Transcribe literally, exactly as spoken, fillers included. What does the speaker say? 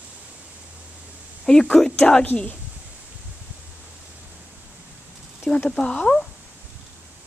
Are you a good doggy? Do you want the ball?